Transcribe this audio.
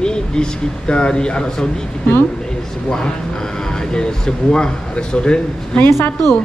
Ini di sekitar di Arab Saudi kita mempunyai sebuah restoran. Hanya satu?